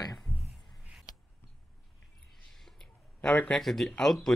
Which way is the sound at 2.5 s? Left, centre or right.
Centre.